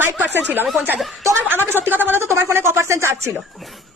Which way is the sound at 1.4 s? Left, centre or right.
Right.